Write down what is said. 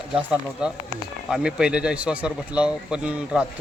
जास्त आला होता. आम्ही पहिल्याच्या विश्वासावर बसला, पण रात्री.